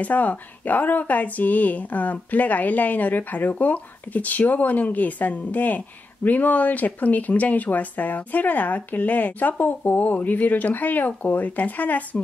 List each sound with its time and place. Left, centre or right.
0.0 s speech: left